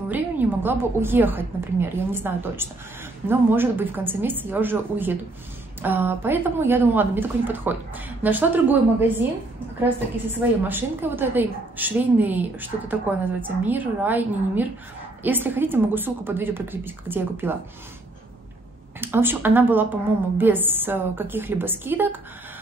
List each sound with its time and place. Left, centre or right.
0.1 s a woman's voice: centre
10.7 s a woman's voice: centre
18.9 s a woman's voice: centre